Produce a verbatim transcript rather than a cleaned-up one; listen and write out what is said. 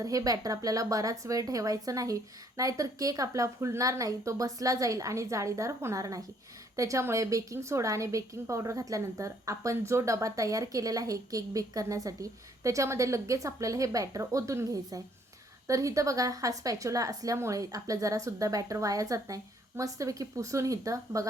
तर हे बॅटर आपल्याला बराच वेळ ठेवायचं नाही, नाहीतर केक आपला फुलणार नाही, तो बसला जाईल आणि जाळीदार होणार नाही. त्याच्यामुळे बेकिंग सोडा आणि बेकिंग पावडर घातल्यानंतर आपण जो डबा तयार केलेला आहे केक बेक करण्यासाठी त्याच्यामध्ये लगेच आपल्याला हे बॅटर ओतून घ्यायचं आहे. तर इथं बघा, हा स्पॅच्युला असल्यामुळे आपलं जरासुद्धा बॅटर वाया जात नाही. मस्तपैकी पुसून इथं बघा.